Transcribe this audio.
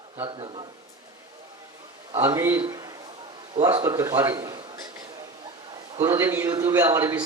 হাত নামান। আমি ওয়াজ করতে পারি না, কোনোদিন ইউটিউবে আমার।